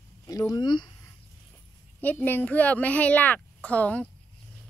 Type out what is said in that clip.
หลุม นิดนึงเพื่อไม่ให้รากของ